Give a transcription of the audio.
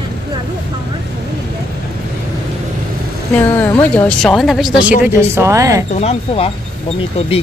Nè, mới giờ sọ ta phải cho tôi xíu cho sọ. ตัวนั้นใช่ปะบ่มีตัวดี.